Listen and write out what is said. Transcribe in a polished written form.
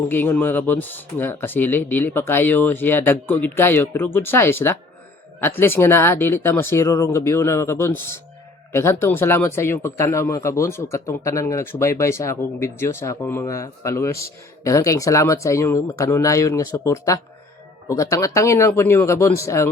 Giingon, mga kabons, nga kasili, dili pa kayo siya dagko gyud kayo, pero good size na. At least nga naa dili ta masiro rong gabi una, mga kabons. Daghan tong salamat sa inyong pagtan-aw, mga kabons, ug katong tanan nga nagsubaybay sa akong video, sa akong mga followers. Daghan kayong salamat sa inyong kanunayon nga suporta. Ug atang-atangin lang po niyo, mga kabons, ang